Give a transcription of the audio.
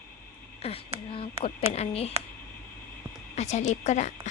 อ่ะเดี๋ยวเรากดเป็นอันนี้ อาจจะลิฟต์ก็ได้